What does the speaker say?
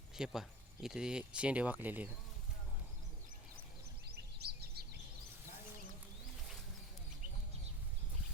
हे पहा, इथे ते शेंडे वाकलेले आहेत.